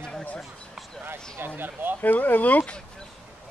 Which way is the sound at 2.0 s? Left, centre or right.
Left.